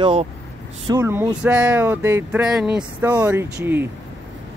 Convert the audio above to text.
Sul Museo dei Treni Storici.